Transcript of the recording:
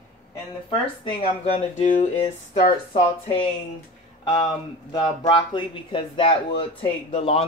And the first thing I'm going to do is start sauteing the broccoli, because that will take the longest.